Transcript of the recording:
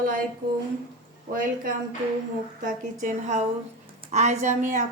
আলাইকুম, welcome to Mukta kitchen house. আজ আমি।